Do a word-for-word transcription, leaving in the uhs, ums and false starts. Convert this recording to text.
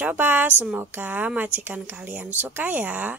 Coba, semoga majikan kalian suka ya.